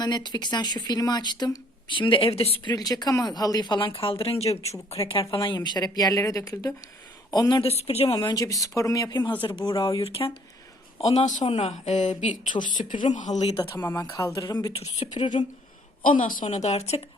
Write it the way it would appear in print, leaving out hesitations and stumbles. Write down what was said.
Netflix'ten şu filmi açtım. Şimdi evde süpürülecek ama halıyı falan kaldırınca çubuk kraker falan yemişler. Hep yerlere döküldü. Onları da süpüreceğim ama önce bir sporumu yapayım hazır Buğra uyurken. Ondan sonra bir tur süpürürüm. Halıyı da tamamen kaldırırım. Bir tur süpürürüm. Ondan sonra da artık.